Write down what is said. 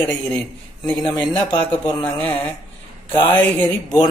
அடைகிறேன். இன்னைக்கு நம்ம என்ன பார்க்க போறோம்னாங்க, காய்கறி.